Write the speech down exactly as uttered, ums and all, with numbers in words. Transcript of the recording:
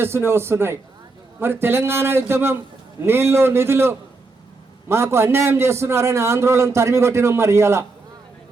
చేస్తూనే వస్తున్నాయి. మరి తెలంగాణ ఉద్యమం నీళ్లు నిధులు మాకు అన్యాయం చేస్తున్నారని ఆందోళన తరిమి కొట్టినాం. మరి ఇలా.